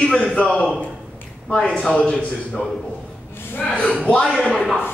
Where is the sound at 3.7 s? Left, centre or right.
Centre.